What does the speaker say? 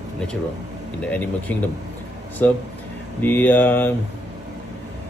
Natural in the animal kingdom. So the